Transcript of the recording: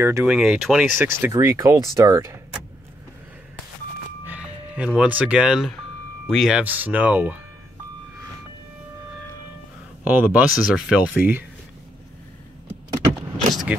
We're doing a 26-degree cold start. And once again, we have snow. All the buses are filthy. Just to give